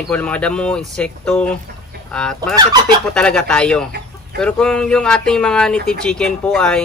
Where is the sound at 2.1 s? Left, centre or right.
Centre.